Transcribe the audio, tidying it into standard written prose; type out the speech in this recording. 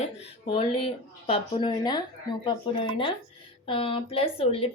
Only పప్పు నూనె, నువ్వు పప్పు నూనె ప్లస్ ఉల్లి.